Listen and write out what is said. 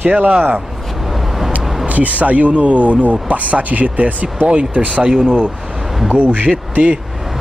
Aquela que saiu no Passat GTS Pointer, saiu no Gol GT.